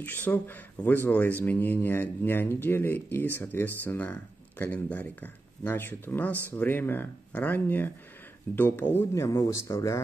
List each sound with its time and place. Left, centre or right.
0.0 s speech: centre